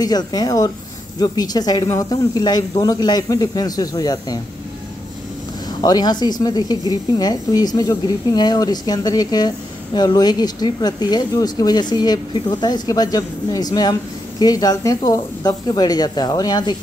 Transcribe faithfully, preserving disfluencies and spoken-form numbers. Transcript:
चलते हैं और जो पीछे साइड में होते हैं उनकी लाइफ, दोनों की लाइफ में डिफरेंसेस हो जाते हैं। और यहाँ से इसमें देखिए ग्रिपिंग है, तो इसमें जो ग्रिपिंग है और इसके अंदर एक लोहे की स्ट्रिप रहती है जो इसकी वजह से ये फिट होता है। इसके बाद जब इसमें हम केज डालते हैं तो दब के बैठ जाता है। और यहाँ देखिए।